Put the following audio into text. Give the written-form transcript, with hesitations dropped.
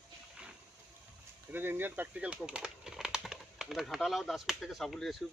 এটা হচ্ছে Indian practical cobra. আমরা ঘাটালা ও দাসপুর থেকে সাপগুলি রেস্কিউ।